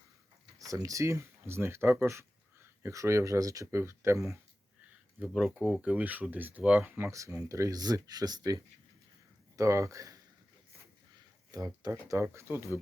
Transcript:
Самці, з них також, якщо я вже зачепив тему вибраковки, лишу десь 2, максимум 3 з 6. Так. Так. Тут.